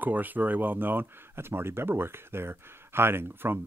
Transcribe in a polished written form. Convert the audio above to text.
Course, very well known. That's Marty Beberwyk there, hiding from